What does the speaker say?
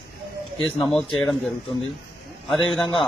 Case నమోదు చేయడం జరుగుతుంది. అదేవిధంగా.